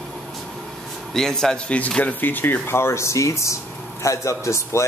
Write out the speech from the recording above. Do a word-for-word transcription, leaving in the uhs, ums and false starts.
The inside is gonna feature your power seats, heads-up display.